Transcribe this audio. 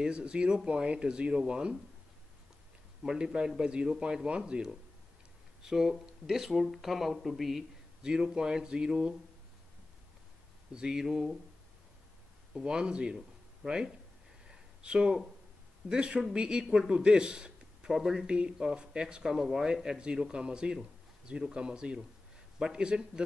Is 0.01 multiplied by 0.10. So this would come out to be 0.0010, right? So this should be equal to this probability of x comma y at 0 comma 0, 0 comma 0. But isn't the